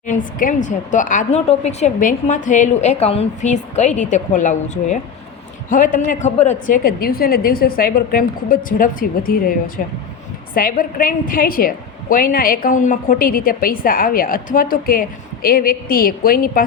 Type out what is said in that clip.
Friends, કેમ છે? તો આજનો ટોપિક છે બેંકમાં થયેલું એકાઉન્ટ ફ્રીઝ કઈ રીતે ખોલાવવું જોઈએ. હવે તમને ખબર જ છે કે દિવસે ને દિવસે સાયબર ક્રાઇમ ખૂબ જ ઝડપથી વધી રહ્યો છે. સાયબર ક્રાઇમ થાય છે, કોઈના એકાઉન્ટમાં ખોટી રીતે પૈસા આવ્યા અથવા તો કે એ વ્યક્તિએ કોઈની પાસે.